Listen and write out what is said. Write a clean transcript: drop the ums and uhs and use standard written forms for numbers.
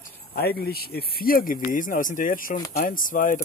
Eigentlich 4 gewesen, aber es sind ja jetzt schon 1, 2,